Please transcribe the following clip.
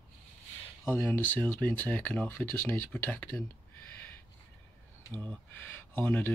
All the underseal's been taken off, it just needs protecting. So I want to do